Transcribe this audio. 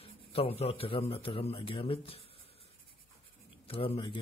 طبعا تقعد تغمق تغمق جامد، تغمق جامد.